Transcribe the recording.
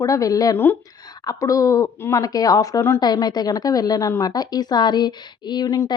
కూడా వెళ్ళాను. అప్పుడు మనకి ఆఫ్టర్నూన్ టైం అయితే కనుక వెళ్ళాను అనమాట. ఈసారి ఈవినింగ్.